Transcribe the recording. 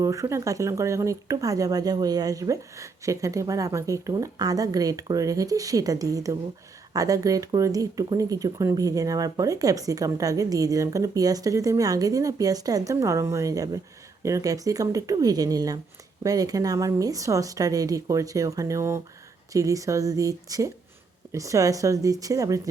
রসুন আর কাঁচা লঙ্কাটা যখন একটু ভাজা ভাজা হয়ে আসবে, সেখানে এবার আমাকে একটুখানি আদা গ্রেট করে রেখেছি, সেটা দিয়ে দেবো। আদা গ্রেট করে দিয়ে একটুখানি কিছুক্ষণ ভেজে নেওয়ার পরে ক্যাপসিকামটা আগে দিয়ে দিলাম, কারণ পেঁয়াজটা যদি আমি আগে দিই না, পেঁয়াজটা একদম নরম হয়ে যাবে, যেন ক্যাপসিকামটা একটু ভেজে নিলাম। এবার এখানে আমার মেয়ে সসটা রেডি করছে, ওখানেও চিলি সস দিচ্ছে, সয়া সস দিচ্ছে, তারপরে।